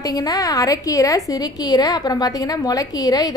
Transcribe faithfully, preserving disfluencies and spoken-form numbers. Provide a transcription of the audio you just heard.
பார்த்தீங்கன்னா அரைக்கீரை, சிறுகீரை, அப்புறம் பார்த்தீங்கன்னா முளைக்கீரை. இது.